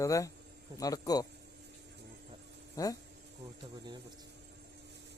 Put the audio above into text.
അതെ, നടക്കോ? കൂട്ടക്കുഞ്ഞിനെ പിടിച്ചു.